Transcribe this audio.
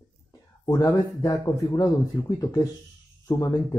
Una vez ya configurado un circuito que es sumamente